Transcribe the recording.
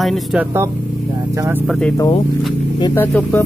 Ini sudah top. Nah, jangan seperti itu. Kita coba.